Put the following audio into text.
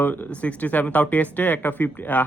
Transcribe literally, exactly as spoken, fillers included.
Sixty seven, তাও টেস্টে একটা ফিফটি।